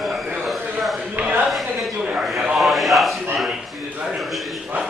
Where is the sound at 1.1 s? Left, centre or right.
Right.